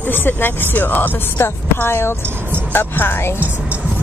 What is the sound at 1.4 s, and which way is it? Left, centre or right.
A woman's voice, left.